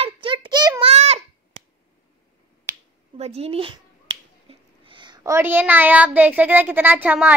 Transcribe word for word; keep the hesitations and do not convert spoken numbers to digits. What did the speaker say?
चुटकी मार, बजी नहीं। और ये नाया आप देख सकते हैं कितना अच्छा मार।